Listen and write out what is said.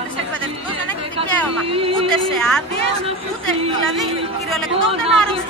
Εκπαιδευτικός δεν έχει δικαίωμα ούτε σε άδειες, ούτε δηλαδή κυριολεκτικά ούτε να αρρωστήσει.